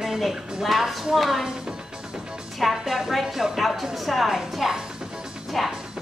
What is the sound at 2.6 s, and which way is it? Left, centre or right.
A woman's voice, centre.